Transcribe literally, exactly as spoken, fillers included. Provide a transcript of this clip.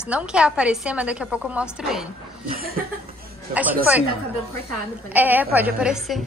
Não quer aparecer, mas daqui a pouco eu mostro ele. Acho que foi. Tá o cabelo cortado. Pode É, pode aparecer.